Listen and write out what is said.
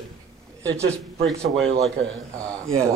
It just breaks away like a Yeah.